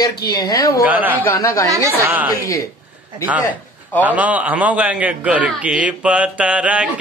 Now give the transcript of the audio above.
किए हैं वो अभी गाना गाएंगे सेकंड के लिए, ठीक है। और हम गाएंगे गोरकी पतरा।